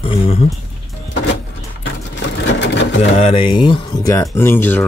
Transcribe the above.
Got Ninja.